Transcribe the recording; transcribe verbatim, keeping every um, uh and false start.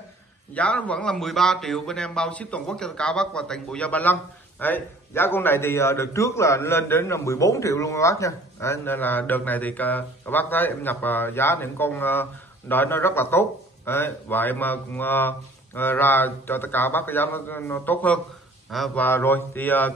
Giá vẫn là mười ba triệu, bên em bao ship toàn quốc cho tất cả bác và tặng bộ da ba lăng. Đấy, giá con này thì đợt trước là lên đến mười bốn triệu luôn các bác nha. Đấy, nên là đợt này thì các bác thấy em nhập giá những con đó nó rất là tốt. Đấy, và em cũng ra cho tất cả các bác cái giá nó, nó tốt hơn. À, và rồi thì.